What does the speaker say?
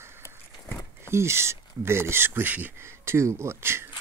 He's very squishy too, watch.